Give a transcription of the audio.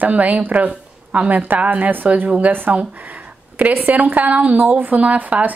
Também para aumentar, né, sua divulgação. Crescer um canal novo não é fácil.